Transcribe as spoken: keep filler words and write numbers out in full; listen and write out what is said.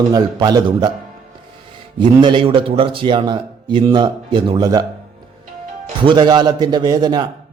പലതുണ്ട്. ഇന്നലെയുടെ തുടർച്ചയാണ് ഇന്ന് എന്നുള്ളത്. ഭൂതകാലത്തിന്റെ വേദന.